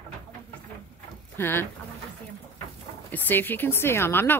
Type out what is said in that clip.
I want to see him. Huh? I want to see him. See if you can see them. I'm not.